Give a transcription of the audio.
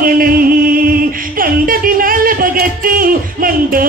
കണ്ടതിനാൽ പകച്ചു മണ്ടോ.